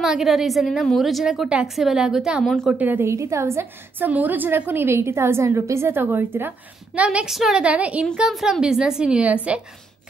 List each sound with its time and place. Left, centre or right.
0.0 s a woman's voice: centre
2.4 s a woman's voice: centre
2.8 s a woman's voice: right
3.1 s a woman's voice: right
4.0 s a woman's voice: right
4.8 s a woman's voice: right
7.0 s a woman's voice: right
7.2 s a woman's voice: centre
7.6 s a woman's voice: right
8.3 s a woman's voice: centre